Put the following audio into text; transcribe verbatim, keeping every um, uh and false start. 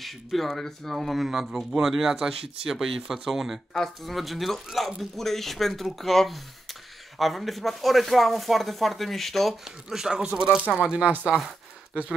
Și bine v-am regăsit la un nou minunat vlog. Bună dimineața și ție, băi, fățăune. Astăzi mergem din nou la București pentru că avem de filmat o reclamă foarte, foarte mișto. Nu știu dacă o să vă dați seama din asta despre.